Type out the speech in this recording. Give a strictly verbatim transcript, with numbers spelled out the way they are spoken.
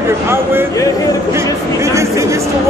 If I win, You're here to convince me he, he gets, he gets to.